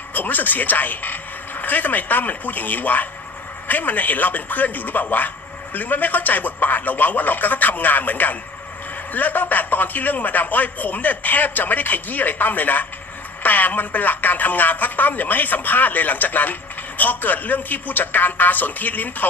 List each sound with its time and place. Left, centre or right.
0.1 s a man's voice: left